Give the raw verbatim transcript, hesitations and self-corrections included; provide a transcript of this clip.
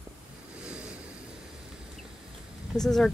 This is our